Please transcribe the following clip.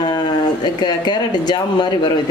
Carrot jam மாதிரி வரும் இது.